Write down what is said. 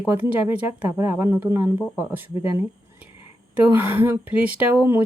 কদিন যাবে যাক, তারপরে আবার নতুন আনবো, অসুবিধা নেই। তো ফ্রিজটাও।